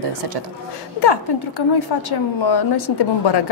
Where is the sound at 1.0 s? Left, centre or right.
Left.